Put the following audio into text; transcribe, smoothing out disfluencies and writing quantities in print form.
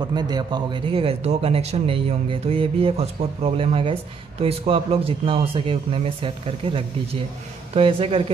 में दे पाओगे, ठीक है गाइस। दो कनेक्शन नहीं होंगे। तो ये भी एक हॉटस्पॉट प्रॉब्लम है गाइस। तो इसको आप लोग जितना हो सके उतने में सेट करके रख दीजिए। तो ऐसे करके।